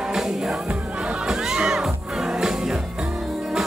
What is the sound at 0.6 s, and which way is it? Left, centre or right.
Music, centre.